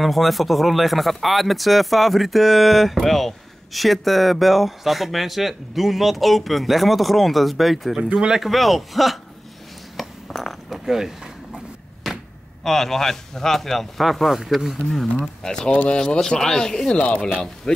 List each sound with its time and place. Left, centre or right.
0.0 s speech: centre
8.0 s speech: centre
8.4 s speech: centre
9.9 s a sound: centre
10.9 s speech: centre
12.1 s a sound: centre
12.6 s speech: centre
15.4 s speech: centre
15.7 s speech: left
16.0 s speech: centre
17.0 s speech: left
17.7 s speech: centre